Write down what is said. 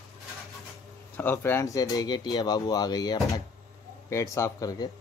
और फ्रेंड्स ये देखिए टिया बाबू आ गई है अपना पेट साफ करके।